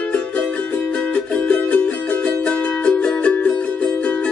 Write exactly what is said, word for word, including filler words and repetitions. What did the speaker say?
(no speech)